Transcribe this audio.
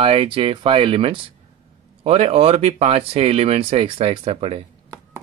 I, J, 5 elements और भी 5-6 elements है एक्स्ट्रा एक्स्ट्रा पड़े।